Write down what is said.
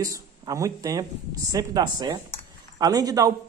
Isso há muito tempo, sempre dá certo. Além de dar o